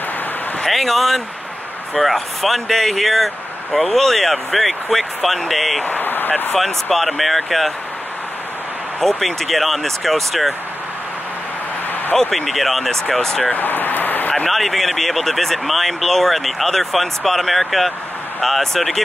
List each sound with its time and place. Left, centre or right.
0.7 s speech: centre
5.9 s speech: left
6.5 s speech: centre
9.0 s speech: centre
12.2 s speech: centre
13.6 s speech: left
14.3 s speech: centre